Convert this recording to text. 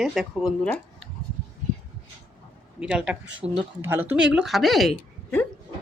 দেখো বন্ধুরা, বিড়ালটা খুব সুন্দর, খুব ভালো। তুমি এগুলো খাবে? হ্যাঁ।